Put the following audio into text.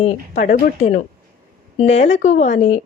పడగొట్టెను. నేలకు వాని.